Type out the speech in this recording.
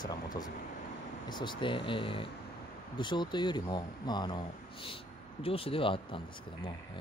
元澄。そして、武将というよりも、上司ではあったんですけども、